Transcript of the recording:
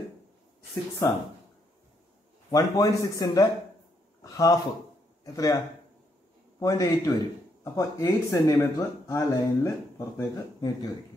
6 ആണ്. 1.6-ന്റെ ഹാഫ് എത്രയാ? 0.8 വരും. അപ്പോൾ 8 സെന്റിമീറ്റർ ആ ലൈനിൽ പുറത്തേക്ക് നീട്ടി വരയ്ക്കും.